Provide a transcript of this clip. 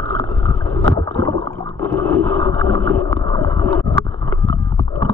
(no speech)